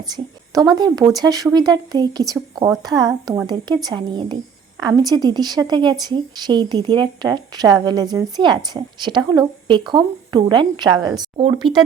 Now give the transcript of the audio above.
তোমাদের বোঝার সুবিধার্থে কিছু কথা তোমাদেরকে জানিয়ে দিই। আমি যে দিদির সাথে গেছি সেই দিদির একটা ট্রাভেল এজেন্সি আছে, সেটা হলো পেখম tour and travels. Arpita.